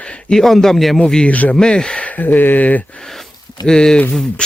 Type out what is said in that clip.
I on do mnie mówi, że my.